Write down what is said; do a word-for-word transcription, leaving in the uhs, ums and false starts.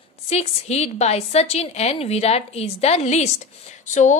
Six hit by Sachin and Virat is the least. So.